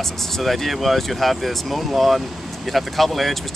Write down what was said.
So the idea was you'd have this mown lawn, you'd have the cobble edge which